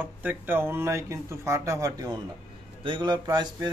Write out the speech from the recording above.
প্রত্যেকটা ওড়নাই কিন্তু ফাটাফাটি ওড়না। তো এগুলোর প্রাইস পেয়ে।